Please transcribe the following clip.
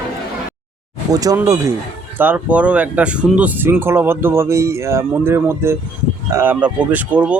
প্রচণ্ড ভিড়, তারপরও একটা সুন্দর শৃঙ্খলাবদ্ধভাবেই মন্দিরের মধ্যে আমরা প্রবেশ করব।